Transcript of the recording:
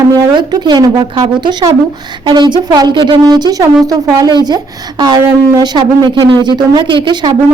আমি আরও একটু খেয়ে নেবো, আর খাবো তো সাবু। আর এই যে ফল কেটে নিয়েছি, সমস্ত ফল এই যে, আর সাবু মেখে নিয়েছি। তোমরা কে কে সাবু